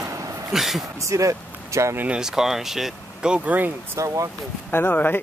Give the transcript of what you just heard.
You see that? Driving in his car and shit. Go green. Start walking. I know, right?